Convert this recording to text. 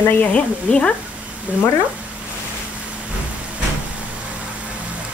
نيه اهي هنقليها بالمرة.